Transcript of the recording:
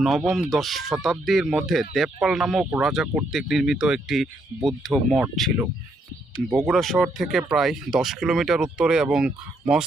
নবম দশ শতাব্দীর মধ্যে দেবপাল নামক রাজা কর্তৃক নির্মিত একটি বৌদ্ধ মঠ ছিল। বগুড়া শহর থেকে প্রায় 10 কিলোমিটার উত্তরে এবং।